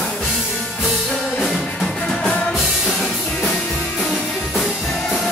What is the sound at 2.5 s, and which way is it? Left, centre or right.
Music, centre.